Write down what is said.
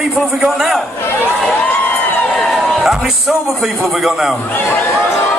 People have we got now? How many sober people have we got now?